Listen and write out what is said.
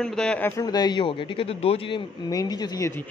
बताया, एफरेंट बताया, ये हो गया, ठीक है। तो दो चीज़ें मेनली जो थी ये थी।